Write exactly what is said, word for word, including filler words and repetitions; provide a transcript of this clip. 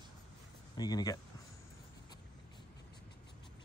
What are you gonna get?